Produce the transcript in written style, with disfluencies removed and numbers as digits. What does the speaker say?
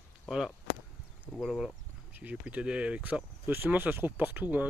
Voilà. Voilà, voilà. Si j'ai pu t'aider avec ça. Sinon, ça se trouve partout, hein.